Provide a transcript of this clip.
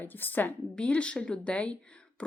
Все, більше людей.